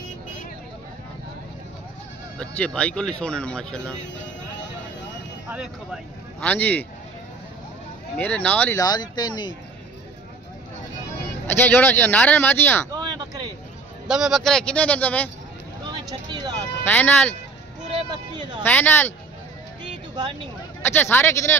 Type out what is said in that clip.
बच्चे भाई को सोहने माशाअल्लाह। आ वेखो भाई। हाँ जी, मेरे नाल ही ला दिते नहीं। अच्छा जोड़ा नर मादियां? दोवें बकरे। दोवें बकरे कितने दिन दमें? दोवें 36,000। फाइनल? पूरे 32,000। फाइनल? 30 तो घर नहीं। अच्छा सारे कितने?